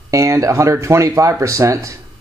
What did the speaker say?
and 125%